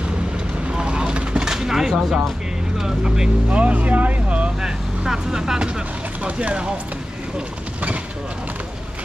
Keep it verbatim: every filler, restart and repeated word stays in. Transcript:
哦，好，去拿一盒虾子给那个阿伯。好，虾一盒。哎，大只的，大只的，搞起来了吼。